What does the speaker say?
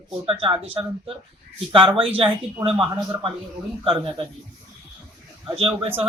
कोर्टाच्या आदेशानंतर ही कारवाई जी आहे ती पुणे महानगरपालिकेकडून करण्यात आली. अजय उभेसह.